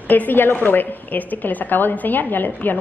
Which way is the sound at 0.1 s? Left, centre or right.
Left.